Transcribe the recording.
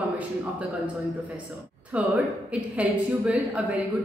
Permission of the concerned professor. Third, it helps you build a very good